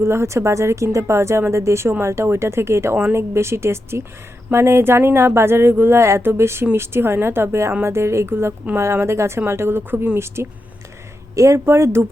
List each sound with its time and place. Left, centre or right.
0.0 s speech: right